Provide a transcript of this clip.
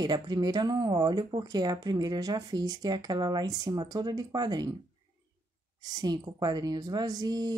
A primeira eu não olho, porque a primeira eu já fiz, que é aquela lá em cima toda de quadrinho. 5 quadrinhos vazios.